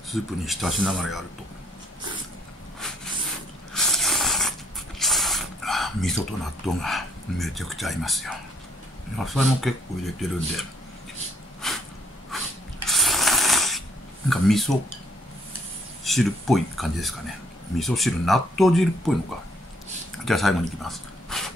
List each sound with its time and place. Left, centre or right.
0.1 s speech: centre
3.7 s mechanisms: centre
9.6 s speech: centre
11.6 s a sound: centre
12.8 s ratchet: centre
14.3 s speech: centre
16.0 s speech: centre
20.2 s speech: centre